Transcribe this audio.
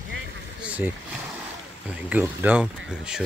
See, I go down and show.